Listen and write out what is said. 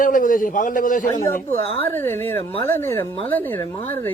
உதவி செய்யும், பகல்ல உதவி செய்யலாம். 6:30 நேரம், மழை நேரம், மழை நேரம் 6:30.